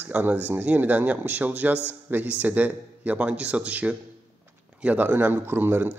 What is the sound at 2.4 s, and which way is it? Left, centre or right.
Speech, right.